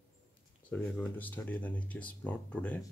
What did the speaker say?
So we are going to study the Nyquist plot today.